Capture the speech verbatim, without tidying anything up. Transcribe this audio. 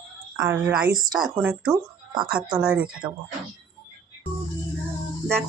আর রাইসটা এখন একটু পাখার তলায় রেখে দেবো। দেখো।